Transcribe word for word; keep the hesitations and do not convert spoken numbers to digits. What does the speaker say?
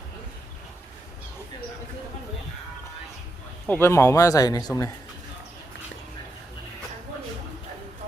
โอ้ไปเหมามาใส่นี่ซุมนี่